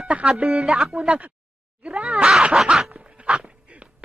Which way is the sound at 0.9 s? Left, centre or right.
Right.